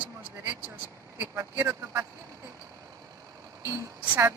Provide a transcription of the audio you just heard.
Mismos derechos que cualquier otro paciente y.